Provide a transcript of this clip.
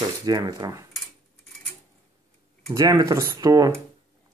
С диаметром. Диаметр 100.